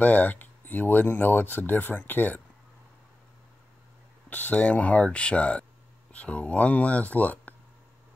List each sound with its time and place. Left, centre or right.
0.0 s speech: left
4.3 s speech: left